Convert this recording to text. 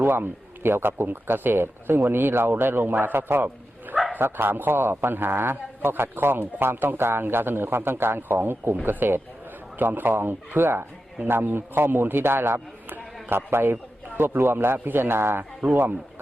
ร่วมเกี่ยวกับกลุ่มเกษตร ซึ่งวันนี้เราได้ลงมาซักถามข้อปัญหาข้อขัดข้องความต้องการการเสนอความต้องการของกลุ่มเกษตร จอมทองเพื่อนำข้อมูลที่ได้รับ กลับไปรวบรวมและพิจารณาร่วม